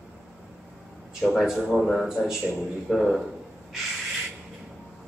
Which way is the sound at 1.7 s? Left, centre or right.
Centre.